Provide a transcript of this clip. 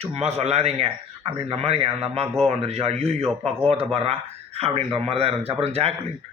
சும்மா சொல்லாதீங்க அப்படின்ற மாதிரி அந்த அம்மா கோவம் வந்துருச்சு. ஐயோ அப்பா கோவத்தை பாடுறா அப்படின்ற மாதிரி தான் இருந்துச்சு. அப்புறம் ஜாக்லின்.